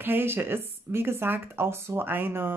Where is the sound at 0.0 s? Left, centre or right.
Right.